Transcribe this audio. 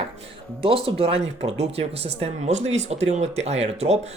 Доступ до ранніх продуктів екосистеми, можливість отримувати airdrop.